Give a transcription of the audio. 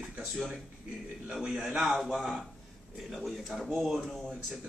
Certificaciones, la huella del agua, la huella de carbono, etcétera.